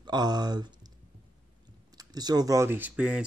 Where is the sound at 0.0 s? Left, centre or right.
Centre.